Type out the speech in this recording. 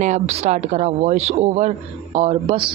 अब स्टार्ट करा voice over और बस।